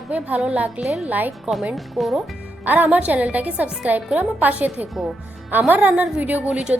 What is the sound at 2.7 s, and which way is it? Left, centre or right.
A woman's voice, right.